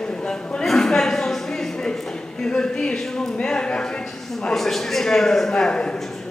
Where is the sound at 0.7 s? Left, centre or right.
Centre.